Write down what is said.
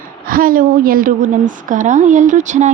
Hello, ಎಲ್ರಿಗೂ ನಮಸ್ಕಾರ. ಎಲ್ಲರೂ ಚೆನ್ನಾಗಿ.